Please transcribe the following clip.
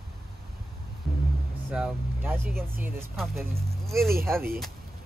So, as you can see, this pump is really heavy.